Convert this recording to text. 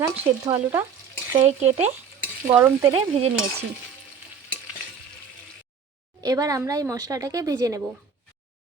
সেদ্ধ আলুটা সেটাকে কেটে গরম তেলে ভেজে নিয়েছি। এবার আমরা এই মশলাটাকে ভেজে নেব।